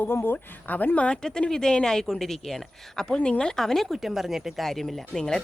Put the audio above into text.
പോകുമ്പോൾ അവൻ മാറ്റത്തിന് വിധേയനായിക്കൊണ്ടിരിക്കുകയാണ്. അപ്പോൾ നിങ്ങൾ അവനെ കുറ്റം പറഞ്ഞിട്ട് കാര്യമില്ല. നിങ്ങളെ.